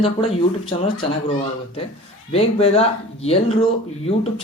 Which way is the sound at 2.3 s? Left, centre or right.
Centre.